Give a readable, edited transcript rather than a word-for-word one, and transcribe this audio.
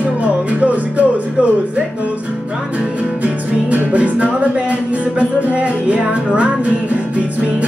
Along, it goes, it goes, it goes, it goes. Ronnie beats me, but he's not all that bad. He's the best I've had, yeah. And Ronnie beats me.